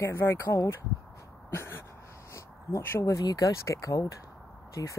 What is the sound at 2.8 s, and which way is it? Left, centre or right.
Speech, left.